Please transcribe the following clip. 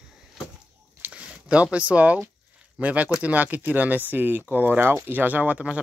Então, pessoal, mãe vai continuar aqui tirando esse coloral e já já volta mais.